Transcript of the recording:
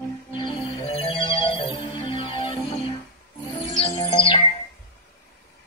(no speech)